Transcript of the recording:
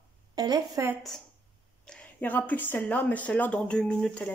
Elle est faite. Il n'y aura plus que celle-là, mais celle-là, dans 2 minutes, elle est